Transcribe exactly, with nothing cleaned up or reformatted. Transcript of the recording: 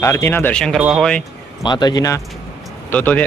આરતીના દર્શન કરવા હોય માતાજીના તો તો.